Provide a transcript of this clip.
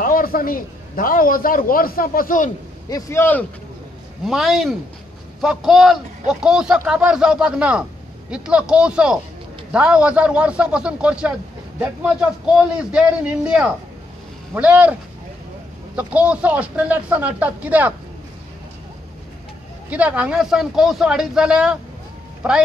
वर्सांनी, 10,000 वर्सां पासून if you'll mine for coal, हो कोळसो काबार जावपाक ना. इतलो कोळसो 10,000 वर्सां पासून करचे. That much of coal is there in India. म्हळ्यार तो कोळसो ऑस्ट्रेलियाकसान हाडटात. कित्याक? कित्याक हांगासान कोळसो हाडीत जाल्यार.